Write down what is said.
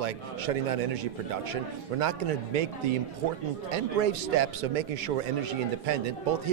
Like shutting down energy production. We're not going to make the important and brave steps of making sure we're energy independent, both here.